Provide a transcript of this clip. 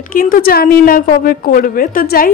কিন্তু জানি না কবে করবে। তো যাই।